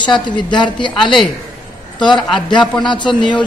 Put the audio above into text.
विद्यार्थी आले तर अध्यापनाचं नियोजन.